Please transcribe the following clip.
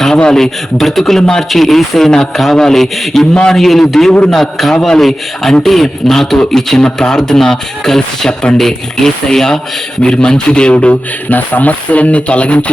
కావాలి, బ్రతుకులు మార్చి యేసయ్య నాకు కావాలి, ఇమ్మానుయేలు దేవుడు నాకు కావాలి అంటే నాతో ఈ చిన్న ప్రార్థన కలిసి చెప్పండి. యేసయ్యా, మీరు మంచి దేవుడు, నా సమస్యలన్నీ తొలగించి.